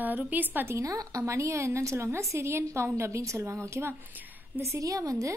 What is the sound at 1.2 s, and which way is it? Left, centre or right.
A woman's voice, right.